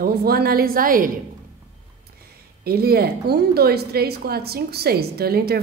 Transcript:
Então, eu vou analisar ele. Ele é 1, 2, 3, 4, 5, 6. Então, ele é um